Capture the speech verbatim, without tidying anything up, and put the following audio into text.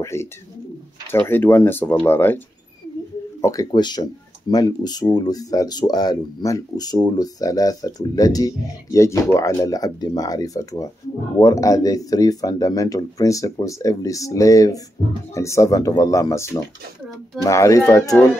Tawheed. Tawheed, oneness of Allah, right? Okay, question. ما الأصول الث... سؤال ما الأصول الثلاثة التي يجب على العبد معرفتها؟ What are the three fundamental principles every slave and servant of Allah must know? معرفة.